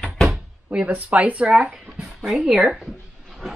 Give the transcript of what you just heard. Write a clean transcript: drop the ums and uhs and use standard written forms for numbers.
We have a spice rack right here.